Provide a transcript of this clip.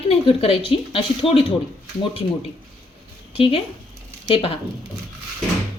नाही कट करायची, अशी थोडी थोडी मोठी मोठी. ठीक आहे, हे पहा.